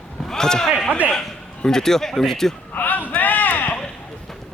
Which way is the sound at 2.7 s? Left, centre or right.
Left.